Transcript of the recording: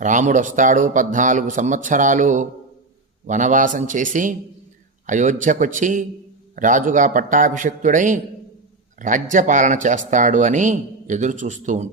రాముడు వస్తాడు, 14 సంవత్సరాలు వనవాసం చేసి అయోధ్యకొచ్చి రాజుగా పట్టాభిషిక్తుడై రాజ్యపాలన చేస్తాడు అని ఎదురు చూస్తూ.